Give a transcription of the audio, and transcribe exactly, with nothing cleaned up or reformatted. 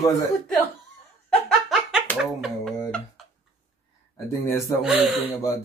Because I, Goed. Oh my word. I think that's the only thing about.